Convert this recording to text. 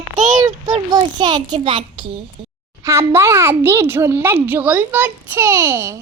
হাতের উপর বসে আছে পাখি। আবার হাত দিয়ে ঝর্ণার জল পড়ছে।